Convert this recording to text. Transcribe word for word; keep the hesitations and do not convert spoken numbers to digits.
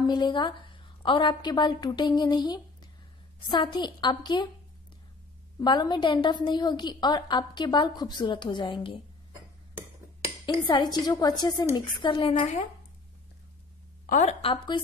मिलेगा और आपके बाल टूटेंगे नहीं, साथ ही आपके बालों में डैंड्रफ नहीं होगी और आपके बाल खूबसूरत हो जाएंगे। इन सारी चीजों को अच्छे से मिक्स कर लेना है और आपको इस।